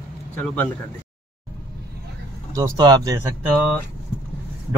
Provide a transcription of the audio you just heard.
चलो बंद कर दे। दोस्तों आप देख सकते हो।